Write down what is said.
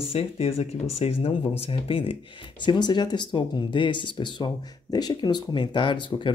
Certeza que vocês não vão se arrepender. Se você já testou algum desses, pessoal, deixa aqui nos comentários que eu quero